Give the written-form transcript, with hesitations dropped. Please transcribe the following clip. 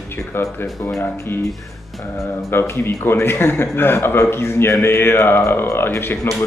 Čekat jako nějaký velký výkony a velký změny a že všechno bude.